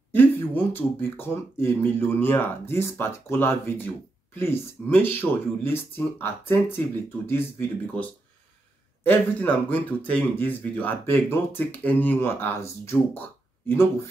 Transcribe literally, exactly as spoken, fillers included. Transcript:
If you want to become a millionaire, this particular video, please make sure you listen attentively to this video, because everything I'm going to tell you in this video, I beg, don't take anyone as joke. You know, go.